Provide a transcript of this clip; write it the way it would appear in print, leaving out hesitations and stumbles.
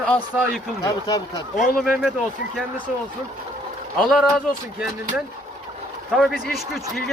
Asla yıkılmıyor. Tabii. Oğlu Mehmet olsun, kendisi olsun. Allah razı olsun kendinden. Tabii biz iş güç, ilgi.